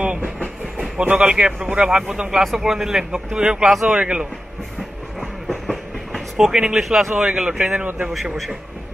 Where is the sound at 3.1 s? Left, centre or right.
Centre.